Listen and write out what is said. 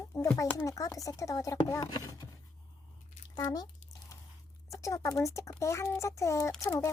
인규 오빠 이색 래커 2세트 넣어드렸고요. 그 다음에 석준 오빠 문 스티커팩 한 세트에 1,500.